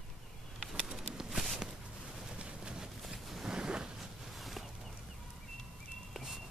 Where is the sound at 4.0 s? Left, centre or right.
Centre.